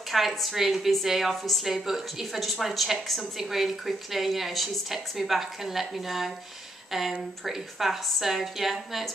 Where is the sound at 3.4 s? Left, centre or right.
Centre.